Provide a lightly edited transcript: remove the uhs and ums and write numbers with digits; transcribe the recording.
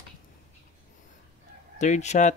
Third shot.